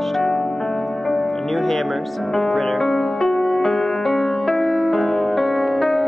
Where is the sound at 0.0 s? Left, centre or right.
Centre.